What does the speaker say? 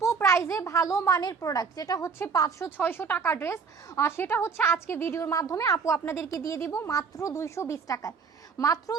প্রাইসে ভালো মানের প্রোডাক্ট, যেটা হচ্ছে 500-600 টাকা ড্রেস, সেটা হচ্ছে আজকে ভিডিওর মাধ্যমে আপু আপনাদেরকে দিয়ে দিব মাত্র 220 টাকায়, মাত্র।